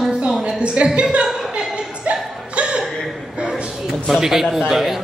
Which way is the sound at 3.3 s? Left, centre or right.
Centre.